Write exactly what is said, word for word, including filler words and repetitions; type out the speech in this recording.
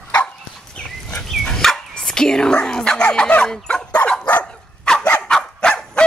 Skittle Maslin.